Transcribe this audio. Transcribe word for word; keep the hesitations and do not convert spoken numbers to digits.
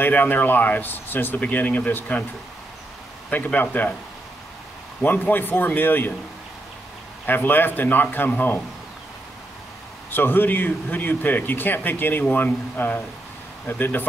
Lay down their lives since the beginning of this country. Think about that. one point four million have left and not come home. So who do you, who do you pick? You can't pick anyone uh, that defies.